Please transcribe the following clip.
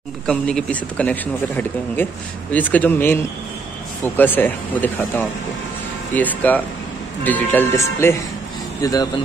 Company के पीछे तो कनेक्शन वगैरह हट गए होंगे। तो इसका जो मेन फोकस है वो दिखाता हूँ आपको। ये इसका डिजिटल डिस्प्ले, जिधर अपन।